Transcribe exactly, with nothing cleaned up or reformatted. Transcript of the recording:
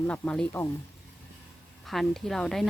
ำหรับมะลิอ่อง พันธุ์ที่เราได้